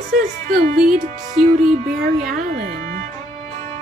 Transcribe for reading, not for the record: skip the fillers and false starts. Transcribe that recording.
This is the lead cutie Barry Allen.